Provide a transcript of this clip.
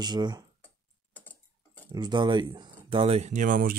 Że już dalej nie ma możliwości.